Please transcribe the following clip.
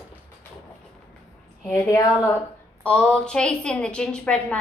Here they are, look, all chasing the gingerbread man.